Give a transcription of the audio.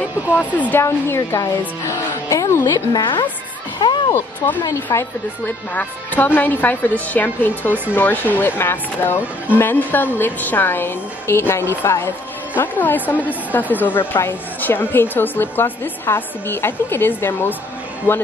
Lip glosses down here, guys. And lip masks? Help! $12.95 for this lip mask. $12.95 for this Champagne Toast Nourishing Lip Mask, though. Mentha Lip Shine, $8.95. Not gonna lie, some of this stuff is overpriced. Champagne Toast Lip Gloss, this has to be, I think it is their most, one of